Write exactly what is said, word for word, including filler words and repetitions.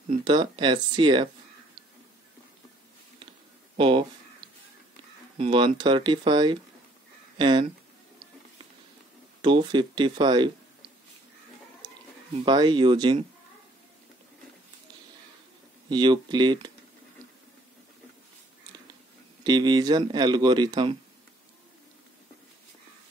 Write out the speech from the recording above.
The H C F of one thirty-five and two fifty-five by using Euclid division algorithm.